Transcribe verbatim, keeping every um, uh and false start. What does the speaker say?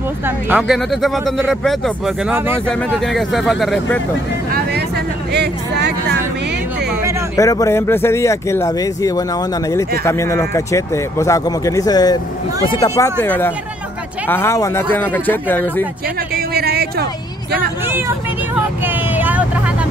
Vos también. Aunque no te esté faltando el respeto, porque no, no necesariamente tiene que hacer falta de respeto. A veces, exactamente. Pero, Pero por ejemplo, ese día que la ves y de buena onda, Nayeli te están viendo los cachetes, o sea, como quien dice, pues sí tapate, ¿verdad? Ajá, o andar tirando los cachetes, algo así. ¿Qué es lo que yo hubiera hecho? Yo no... Amigos me dijo que a otras andan.